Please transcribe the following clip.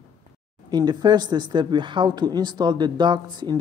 In the first step, we have to install the ducts in